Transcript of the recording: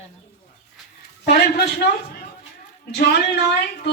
পরের প্রশ্ন, জল নয়।